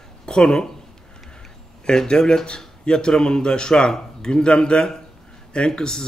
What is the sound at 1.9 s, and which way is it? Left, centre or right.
Speech, left.